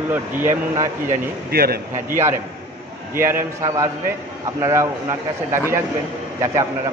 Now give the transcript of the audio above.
DMO না কি জানি, ডিআরএম। হ্যাঁ, ডিআরএম সাহেব আসবে। আপনারা ওনার কাছে দাবি রাখবেন যাতে আপনারা।